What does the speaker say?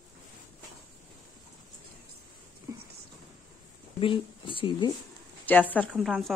Will see the circumference.